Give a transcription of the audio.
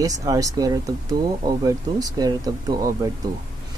These are square root of 2 over 2, square root of 2 over 2.